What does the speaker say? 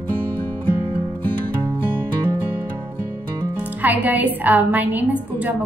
Hi guys, my name is Pooja.